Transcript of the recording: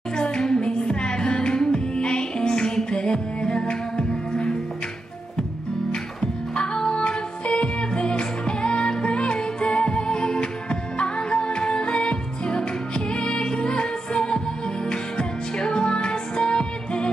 To me, 7, couldn't be 8. any better. I wanna feel this every day. I'm gonna live to hear you say that you wanna stay.